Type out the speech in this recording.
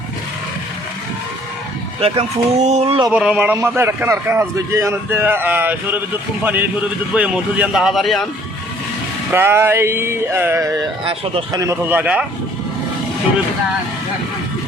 Te ekkán ful lobonor maçor mazé ekkán arekkán ham goijjé, yián óilde Souro Biddut Company, Souro Biddut boiyem mottú ziyán dahá zar yián. Prai 8-10 háni moto zaga.